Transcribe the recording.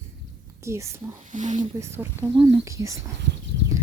Кисла. Вона ніби й сортова, але кисла.